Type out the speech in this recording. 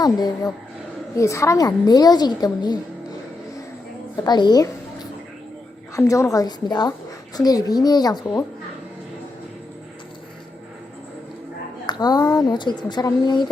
안 돼요. 이게 사람이 안 내려지기 때문에. 자, 빨리 함정으로 가겠습니다. 숨겨진 비밀 장소. 아, 너 저기 경찰 한 명이.